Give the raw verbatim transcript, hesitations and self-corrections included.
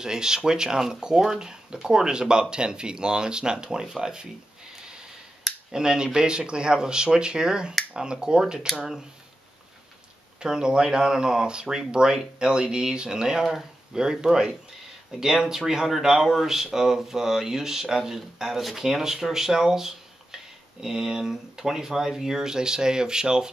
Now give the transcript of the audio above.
A switch on the cord. The cord is about ten feet long. It's not twenty-five feet. And then you basically have a switch here on the cord to turn, turn the light on and off. Three bright L E Ds, and they are very bright. Again, three hundred hours of uh, use out of, out of the canister cells, and twenty-five years, they say, of shelf